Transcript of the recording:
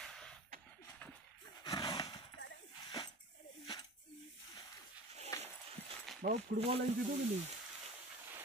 ବାବୁ, football ଆଣିଛୁ ତ କି ନି?